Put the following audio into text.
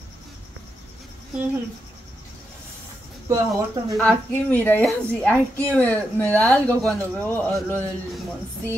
Aquí, mira, ya sí, aquí me da algo cuando veo lo del limoncito.